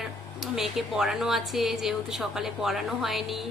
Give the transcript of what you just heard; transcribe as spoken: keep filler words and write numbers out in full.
মেয়েকে পড়ানো আছে, যেহেতু সকালে পড়ানো হয়নি।